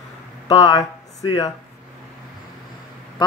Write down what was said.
Bye. See ya.